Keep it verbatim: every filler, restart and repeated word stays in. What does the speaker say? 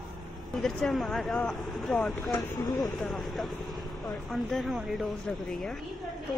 इधर से हमारा ग्राउंड का शुरू होता है रास्ता और अंदर हमारी डोज लग रही है। तो।